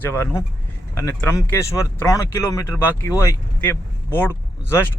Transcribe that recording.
જવાનું અને ત્રંબકેશ્વર 3 કિલોમીટર બાકી હોય તે બોર્ડ જસ્ટ.